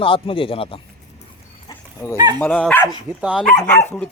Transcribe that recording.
आतमध्ये यायच्या ना आता. अगं, मला इथं आले की मला सोडित.